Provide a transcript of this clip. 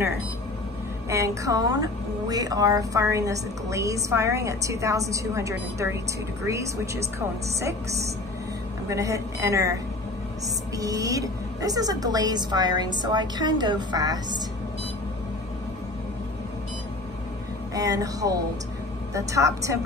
And cone, we are firing this glaze firing at 2,232 degrees, which is cone 6. I'm gonna hit enter. Speed. This is a glaze firing, so I can go fast. And hold. The top temperature.